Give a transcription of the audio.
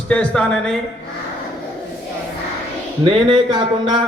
చేస్తానని, నేనే కాకుండా.